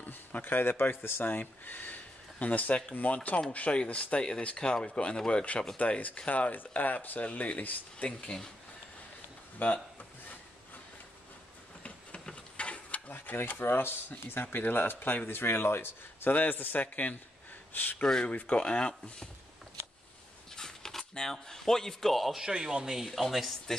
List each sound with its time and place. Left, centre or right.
0.0 s speech: left
2.3 s speech: left
5.8 s speech: left
9.6 s speech: left
12.3 s a sound: left
13.1 s speech: left
16.3 s speech: left
16.8 s speech: left
17.9 s speech: left
18.2 s speech: left
20.5 s a sound: centre
21.1 s speech: centre
22.5 s speech: centre
23.0 s speech: centre